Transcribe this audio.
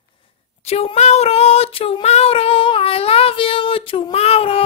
Tio Mauro, I love you, Tio Mauro.